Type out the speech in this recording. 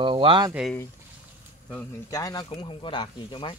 Quá thì thường thì trái nó cũng không có đạt gì cho mấy.